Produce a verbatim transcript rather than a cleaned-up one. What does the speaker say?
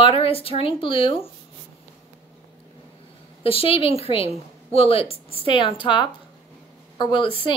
Water is turning blue. The shaving cream, will it stay on top or will it sink?